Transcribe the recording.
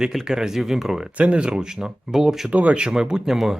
Декілька разів вібрує. Це незручно. Було б чудово, якщо в майбутньому.